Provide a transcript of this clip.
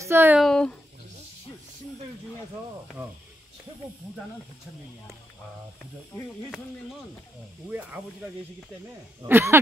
없어요. 신들 중에서 최고 부자는 부처님이야. 아, 부자. 예수님은 우리 아버지가 계시기 때문에.